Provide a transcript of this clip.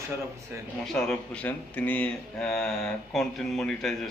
মোশাররফ হোসেন। মোশাররফ হোসেন, তিনি content monetization.